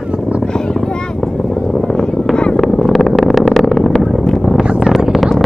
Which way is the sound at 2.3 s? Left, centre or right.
Centre.